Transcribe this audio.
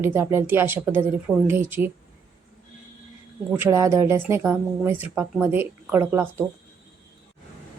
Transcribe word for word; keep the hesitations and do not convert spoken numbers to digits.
तर आपल्याला ती अशा पद्धतीने फोडून घ्यायची. गुठळ्या आदळल्यास नाही का मग म्हैसूर पाकमध्ये कडक लागतो.